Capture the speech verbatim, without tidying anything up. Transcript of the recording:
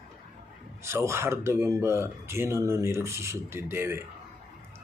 ಸೌಹಾರ್ದವೆಂಬ ಜೇನನ್ನು ನಿರೀಕ್ಷಿಸುತ್ತಿದ್ದೇವೆ.